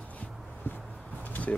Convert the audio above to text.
See.